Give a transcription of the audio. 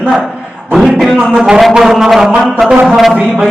എന്നാൽ വീട്ടിൽ നിന്ന് പുറപ്പെടുന്നവർ മൻ തതഹറ ഫീ.